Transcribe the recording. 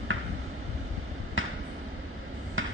(no speech)